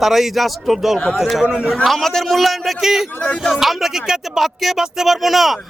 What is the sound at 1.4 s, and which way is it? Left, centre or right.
Speech, right.